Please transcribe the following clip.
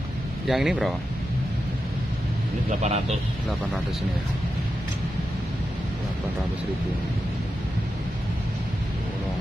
Yang ini berapa? Ini 800. 800 ini ya. 800.000 ini.